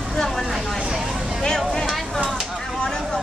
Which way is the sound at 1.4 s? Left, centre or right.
Centre.